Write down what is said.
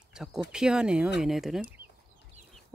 자꾸 피하네요, 얘네들은.